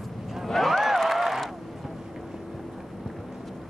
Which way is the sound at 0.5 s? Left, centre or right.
Centre.